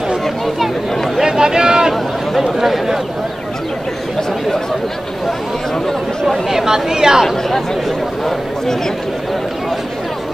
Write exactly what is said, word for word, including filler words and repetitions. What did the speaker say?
Bien, Damián. Bien, Matías.